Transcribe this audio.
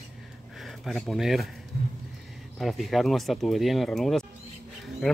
Para fijar nuestra tubería en las ranuras.